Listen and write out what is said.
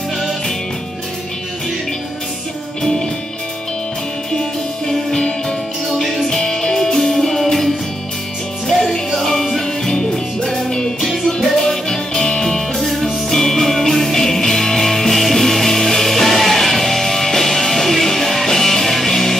Lingers in my soul. I gotta find to fill this aching hole. To take on dreams that are disappointing. There's something we.